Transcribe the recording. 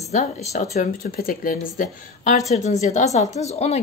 İşte atıyorum bütün peteklerinizde artırdınız ya da azalttınız, ona